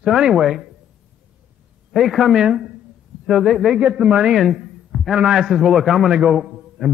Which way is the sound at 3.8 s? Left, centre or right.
Right.